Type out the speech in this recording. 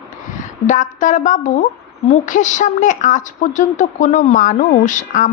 ডাক্তারবাবু, মুখের সামনে আজ পর্যন্ত কোনো মানুষ।